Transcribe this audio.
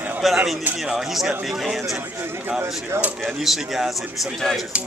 But, I mean, you know, he's got big hands, and obviously it worked out. And you see guys that sometimes if